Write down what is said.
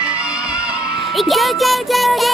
いけいけいけいけ。